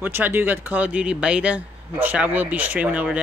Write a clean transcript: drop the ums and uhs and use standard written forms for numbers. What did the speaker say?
Which I do got the Call of Duty beta, which I will be streaming over that.